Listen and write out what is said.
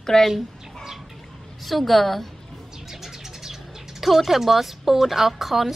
Grain, sugar, 2 tablespoons of corn.